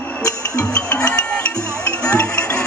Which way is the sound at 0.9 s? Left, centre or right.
Centre.